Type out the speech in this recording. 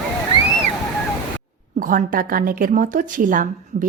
ঘন্টা খানেকের মতো ছিলাম।